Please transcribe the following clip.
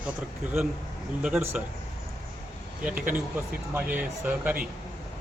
Doctor किरण गुलदगड sir, या ठिकाणी उपस्थित माझे सहकारी.